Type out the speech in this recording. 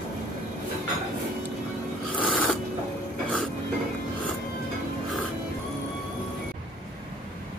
(no speech)